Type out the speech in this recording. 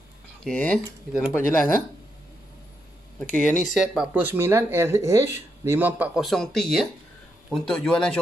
Okey, kita nampak jelas ha. Okey, yang ni set 49 LH 540T ya. Untuk jualan.